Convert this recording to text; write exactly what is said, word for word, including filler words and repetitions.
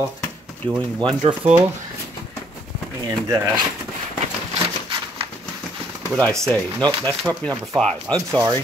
Doing wonderful. And uh, what'd I say? No, that's puppy number five. I'm sorry.